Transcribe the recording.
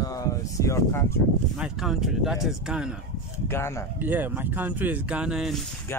It's your country? My country, that is Ghana. Ghana. Yeah, my country is Ghana and